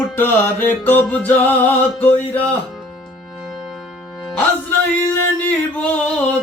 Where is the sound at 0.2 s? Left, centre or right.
Left.